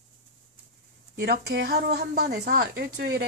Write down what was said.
이렇게 하루 한 번에서 일주일에